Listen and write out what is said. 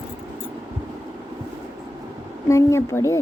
മഞ്ഞൾപ്പൊടി.